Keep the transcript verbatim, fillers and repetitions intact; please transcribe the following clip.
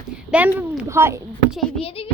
Ben bir ha- şey Yedi.